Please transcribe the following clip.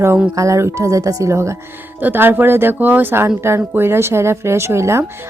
রং colour উঠা যাইতাছিল। তো তারপরে দেখো স্নান টান কইরা সাইরা ফ্রেশ হইলাম।